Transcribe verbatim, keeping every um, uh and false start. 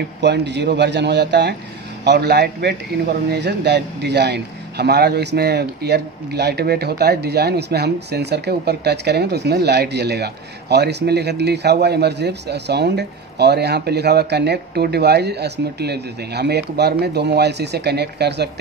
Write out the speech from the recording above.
Point zero version हो जाता है। और light weight incorporation design, हमारा जो इसमें year light weight होता है डिज़ाइन, उसमें हम सेंसर के ऊपर टच करेंगे तो उसमें लाइट जलेगा। और इसमें लिखा लिखा हुआ है इमर्सिव साउंड, और यहाँ पे लिखा हुआ है connect to device smoothly. हम एक बार में दो मोबाइल से इसे कनेक्ट कर सकते हैं।